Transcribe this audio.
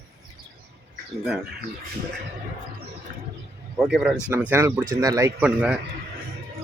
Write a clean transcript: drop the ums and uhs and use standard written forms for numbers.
Okay friends, நம்ம channel பிடிச்சிருந்தா like பண்ணுங்கள்.